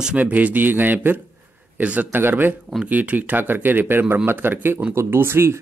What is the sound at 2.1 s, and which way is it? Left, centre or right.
Speech, right.